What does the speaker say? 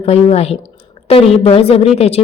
अल्पायू आहे. तरी बळजबरी त्याचे.